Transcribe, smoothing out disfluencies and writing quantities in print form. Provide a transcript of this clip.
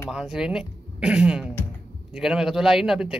මහන්සි වෙන්නේ. දිගටම එකතු වෙලා ඉන්න අපිත් එක්ක.